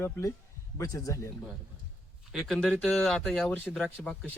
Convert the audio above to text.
आपली बचत झाली आपली. बरं बरं. एकंदरीत आता यावर्षी द्राक्ष बाग कशी?